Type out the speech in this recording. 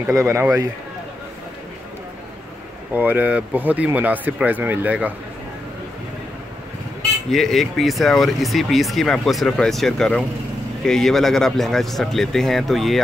Colour बना हुआ है ये, और बहुत ही मुनासिब प्राइस में मिल जाएगा। ये एक पीस है और इसी पीस की मैं आपको सिर्फ प्राइस शेयर कर रहा हूँ कि ये वाला अगर आप लहंगा सेट लेते हैं तो ये।